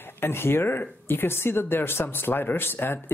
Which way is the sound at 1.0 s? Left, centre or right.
Left.